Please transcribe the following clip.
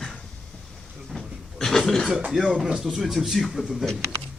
Стосується, я одне, стосується всіх претендентів.